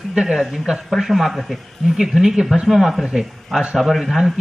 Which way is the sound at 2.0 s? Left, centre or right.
Centre.